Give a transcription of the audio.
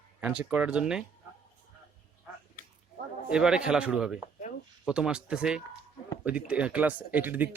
Handshake করার জন্যে। এবারে খেলা শুরু হবে। প্রথম আসতেছে ওই দিক থেকে, ক্লাস 8-এর দিক।